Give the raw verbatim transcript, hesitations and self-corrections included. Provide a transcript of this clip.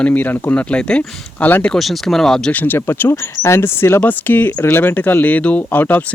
అని మీరు అనుకున్నట్లయితే అలాంటి క్వశ్చన్స్కి మనం ఆబ్జెక్షన్ చెప్పొచ్చు. అండ్ సిలబస్కి రిలవెంట్గా లేదు, అవుట్ ఆఫ్.